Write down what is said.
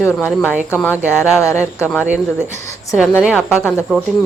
ஒரு மாதிரி மயக்கமாக கேராக வேறு இருக்க மாதிரி இருந்தது. சரி, வந்தோடனே அப்பாவுக்கு அந்த ப்ரோட்டீன்.